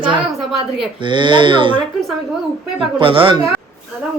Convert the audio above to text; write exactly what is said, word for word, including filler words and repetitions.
பார்த்துருக்கேன். ஏய். நான் உனக்குன்னு சமைக்கும் போது உப்பே பார்க்க இப்பதான். அதான்.